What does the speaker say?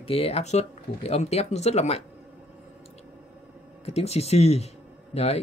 Cái áp suất của cái âm tép nó rất là mạnh, cái tiếng xì xì đấy.